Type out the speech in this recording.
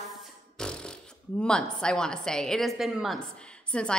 Months, I want to say. It has been months since I